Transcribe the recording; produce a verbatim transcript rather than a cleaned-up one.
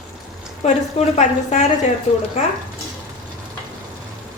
ഒരു സ്പൂൺ പഞ്ചസാര ചേർത്ത് കൊടുക്കാം.